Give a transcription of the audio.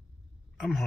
I'm hungry.